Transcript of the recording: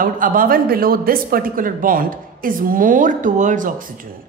Above and below this particular bond is more towards oxygen.